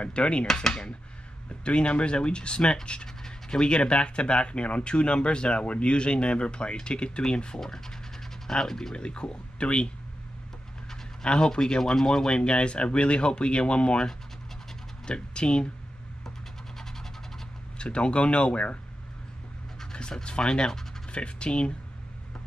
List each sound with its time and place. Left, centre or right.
0.0 s speech: left
0.7 s speech: left
1.6 s speech: left
3.3 s pant: left
3.6 s speech: left
7.5 s scratch: centre
8.6 s speech: centre
8.9 s speech: left
11.2 s speech: left
15.0 s speech: left
16.3 s a sound: centre
17.7 s speech: left
20.2 s speech: left